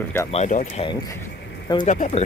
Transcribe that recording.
We've got my dog Hank, and we've got Pepper.